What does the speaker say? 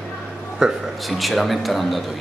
Perfetto. Sinceramente ero andato via.